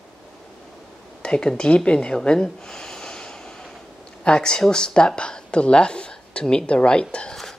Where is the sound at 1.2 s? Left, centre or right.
Left.